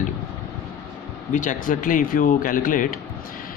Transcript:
Which exactly if you calculate,